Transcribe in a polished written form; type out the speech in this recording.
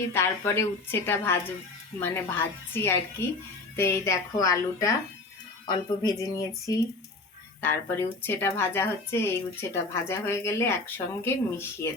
তারপরে উচ্ছেটা ভাজছি আর কি। তো এই দেখো আলুটা অল্প ভেজে নিয়েছি, তারপরে উচ্ছেটা ভাজা হচ্ছে। এই উচ্ছেটা ভাজা হয়ে গেলে একসঙ্গে মিশিয়ে।